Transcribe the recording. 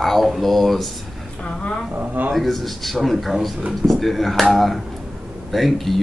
Outlawz. Uh-huh. Niggas is chilling, counselor, just getting high. Thank you.